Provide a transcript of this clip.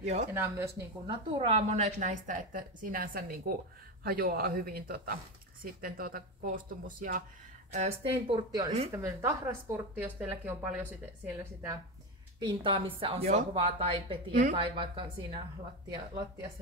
Ja nämä on myös niin kuin naturaa monet näistä, että sinänsä niin kuin hajoaa hyvin sitten koostumus. Ja Steinpurtti on siis tämmöinen tahraspurtti, jos teilläkin on paljon siellä sitä pintaa, missä on sohvaa tai petiä tai vaikka siinä lattiassa.